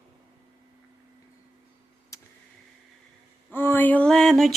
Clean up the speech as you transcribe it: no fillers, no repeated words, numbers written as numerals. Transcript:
Ой, Оленочко.